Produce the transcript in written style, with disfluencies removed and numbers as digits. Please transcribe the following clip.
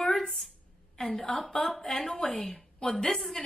And up, up, and away. What this is gonna